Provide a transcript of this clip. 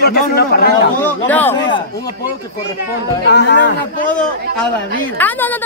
No. Un apodo que corresponda. Ajá. Un apodo a David. Ah, no.